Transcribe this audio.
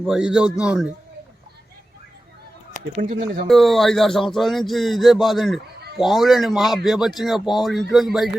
ఇది అవుతున్నామండి. ఎప్పటి నుంచి ఉందండి? 5-6 సంవత్సరాల నుంచి ఇదే బాధ అండి. పాములండి, మహా బీభత్సంగా పాములు ఇంట్లోంచి బయట.